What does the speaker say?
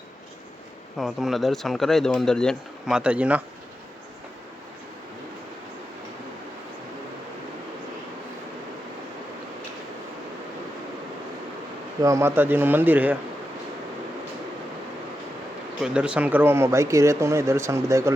હું તમને દર્શન કરાવી દઉં અંદર જઈને માતાજીના. જો આ માતાજીનું મંદિર છે, કોઈ દર્શન કરવામાં બાકી રહેતું નહીં, દર્શન બધા કરી.